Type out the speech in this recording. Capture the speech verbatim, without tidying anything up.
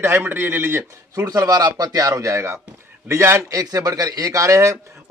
ढाई मीटर ये ले लीजिए, सूट सलवार आपका तैयार हो जाएगा। डिजाइन एक से बढ़कर एक आ रहे हैं।